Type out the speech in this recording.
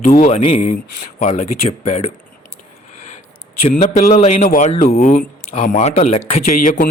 అని వాళ్ళకి చెప్పాడు. చిన్నపిల్లలైన వాళ్ళు ఆ మాట లెక్క చెయ్యకుండా.